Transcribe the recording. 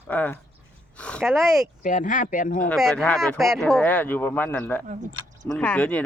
เออ ก็เลย 85 86 เออ 85 86 แหละอยู่ประมาณนั้นแหละมัน ค่ะ เกินนี่